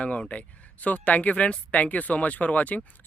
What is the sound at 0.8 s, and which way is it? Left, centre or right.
Speech, left.